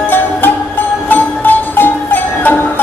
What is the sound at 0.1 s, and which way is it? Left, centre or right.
Music, left.